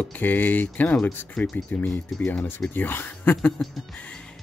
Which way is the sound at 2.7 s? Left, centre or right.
Left.